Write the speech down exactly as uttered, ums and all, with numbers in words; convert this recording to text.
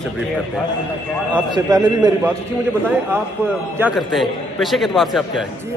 से ब्रीफ करते हैं। आपसे पहले भी मेरी बात हुई थी, मुझे बताएं आप क्या करते हैं, पेशे के एतबार से आप क्या है? जी।